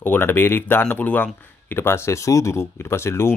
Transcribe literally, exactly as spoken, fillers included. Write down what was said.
ඔයගොල්ලන්ට බේ ලීෆ් දාන්න පුළුවන්. ඊට පස්සේ සූදුරු, ඊට පස්සේ ලූණු.